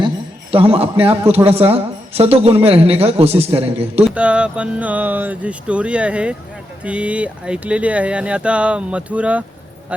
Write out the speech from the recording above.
तो हम अपने आप को थोड़ा सा सतोगुण में रहने का कोशिश करेंगे। तो आता आपण जी स्टोरी आहे ती ऐकलेली आहे आणि आता मथुरा.